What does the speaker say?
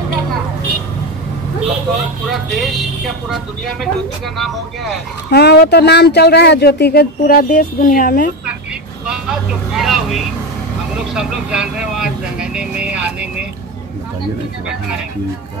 तो पूरा देश क्या पूरा दुनिया में ज्योति का नाम हो गया है। हाँ, वो तो नाम चल रहा है ज्योति के पूरा देश दुनिया में। तकलीफ हुआ, जो पीड़ा हुई, हम लोग सब लोग जान रहे हैं वहाँ रहने में आने में। बताइए ना कि वहाँ का।